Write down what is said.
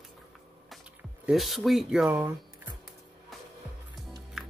It's sweet, y'all.